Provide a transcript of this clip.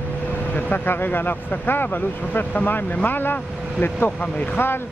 יצא כרגע להפסקה, אבל הוא שופך את המים למעלה, לתוך המיכל.